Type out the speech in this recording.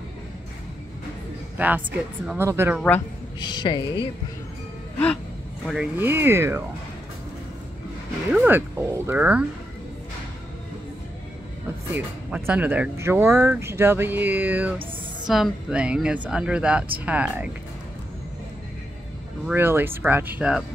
Baskets in a little bit of rough shape. What are you? You look older. Let's see what's under there. George W. something is under that tag. Really scratched up.